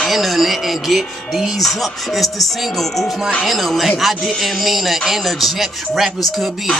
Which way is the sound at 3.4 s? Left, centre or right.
Centre.